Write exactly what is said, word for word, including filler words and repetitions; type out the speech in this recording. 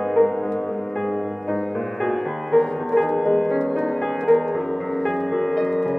(no speech)